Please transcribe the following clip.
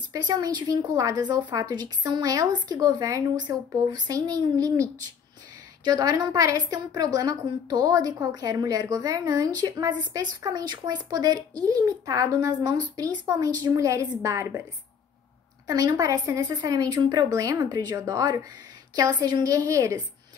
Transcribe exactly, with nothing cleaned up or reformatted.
Especialmente vinculadas ao fato de que são elas que governam o seu povo sem nenhum limite. Diodoro não parece ter um problema com toda e qualquer mulher governante, mas especificamente com esse poder ilimitado nas mãos principalmente de mulheres bárbaras. Também não parece ser necessariamente um problema para Diodoro que elas sejam guerreiras.